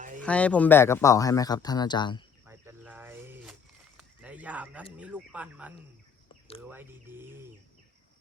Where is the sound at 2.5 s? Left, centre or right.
Centre.